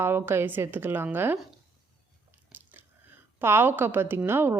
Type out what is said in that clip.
பாவக்காயை சேர்த்துக்கலாங்க. பாவக்காய் பார்த்திங்கன்னா.